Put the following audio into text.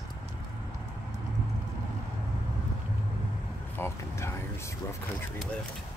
Falken tires, rough country lift.